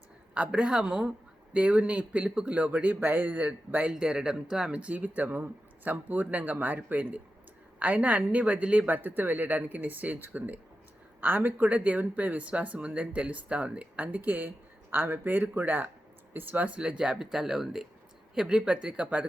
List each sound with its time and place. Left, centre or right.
0.3 s speech: centre